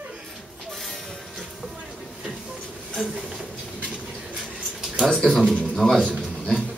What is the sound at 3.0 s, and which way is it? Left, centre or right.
Speech, left.